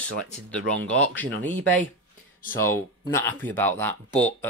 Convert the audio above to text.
Selected the wrong auction on eBay, so not happy about that, but at